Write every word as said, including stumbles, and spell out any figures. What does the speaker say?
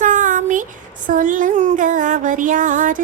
சாமி சொல்லுங்க அவர் யாரு?